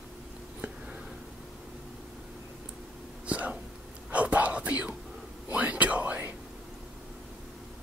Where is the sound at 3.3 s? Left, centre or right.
Right.